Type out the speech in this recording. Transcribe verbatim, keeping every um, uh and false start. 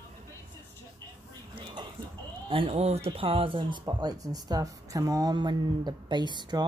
And all of the pars and spotlights and stuff come on when the bass drops.